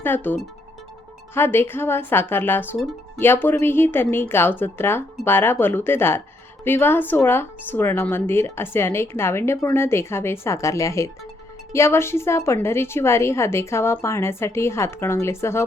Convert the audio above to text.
प्रयत्नातून हा देखावा साकारला असून यापूर्वीही त्यांनी गावजत्रा, 12 बलुतेदार, विवाह सोहळा, सुवर्ण मंदिर असे अनेक नाविन्यपूर्ण देखावे साकारले आहेत. यावर्षीचा पंढरीची वारी हा देखावा पाहण्यासाठी हातकणंगलेसह.